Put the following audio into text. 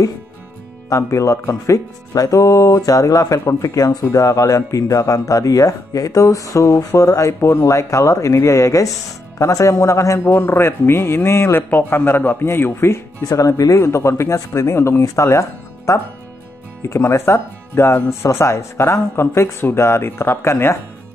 Tampil load config. Setelah itu carilah file config yang sudah kalian pindahkan tadi ya, yaitu Super iPhone Light Color. Ini dia ya guys. Karena saya menggunakan handphone Redmi, ini level kamera 2 apinya UV. Bisa kalian pilih untuk config-nya seperti ini untuk menginstal ya. Tap, klik restart, dan selesai. Sekarang config sudah diterapkan ya.